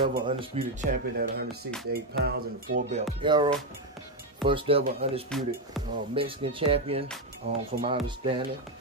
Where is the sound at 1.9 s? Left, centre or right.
Right.